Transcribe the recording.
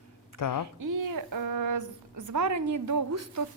Так. І зварені до густоти.